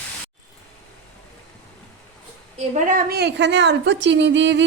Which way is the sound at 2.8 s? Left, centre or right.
Right.